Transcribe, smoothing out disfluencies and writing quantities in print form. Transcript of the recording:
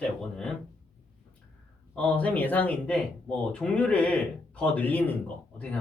요거는 선생님 예상인데 뭐 종류를 더 늘리는 거 어떻게.